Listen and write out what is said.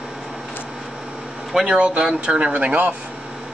When you're all done, turn everything off.